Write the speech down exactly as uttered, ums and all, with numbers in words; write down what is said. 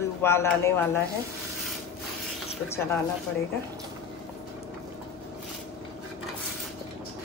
उबाल आने वाला है, इसको चलाना पड़ेगा।